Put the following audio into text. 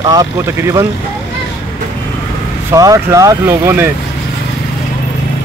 आपको तकरीबन 60 लाख लोगों ने।